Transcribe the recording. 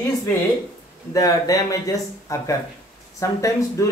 This way the damages occur. Sometimes during